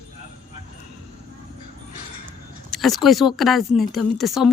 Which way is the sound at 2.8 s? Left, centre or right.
Centre.